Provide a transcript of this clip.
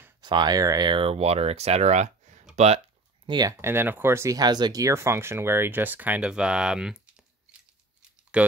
Fire, air, water, etc. But yeah, and then of course he has a gear function where he just kind of goes.